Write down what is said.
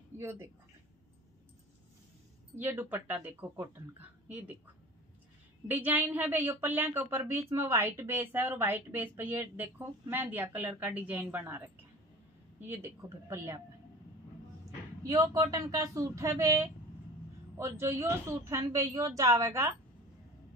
यो देखो, ये दुपट्टा देखो कॉटन का, ये देखो डिजाइन है बे, यो पल्लिया के ऊपर बीच में व्हाइट बेस है और व्हाइट बेस पे ये देखो मेहंदिया कलर का डिजाइन बना रखा है। ये देखो बे पल्लिया पे यो कॉटन का सूट है बे। और जो यो सूट है बे यो जावेगा।